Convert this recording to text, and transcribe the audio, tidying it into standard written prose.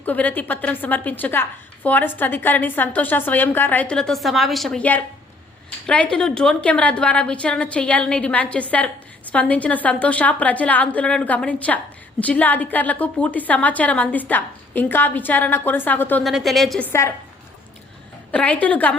వినతి పత్రం సమర్పించగా ఫారెస్ట్ అధికారిని సంతోష స్వయంగా రైతులతో సమావేశమయ్యారు. రైతులు డ్రోన్ కెమెరా ద్వారా విచారణ చేయాలని డిమాండ్ చేశారు. స్పందించిన సంతోష ప్రజల ఆందోళనను గమనించా, జిల్లా అధికారులకు పూర్తి సమాచారం అందిస్తా, ఇంకా విచారణ కొనసాగుతోందని తెలియజేశారు. రైతులు.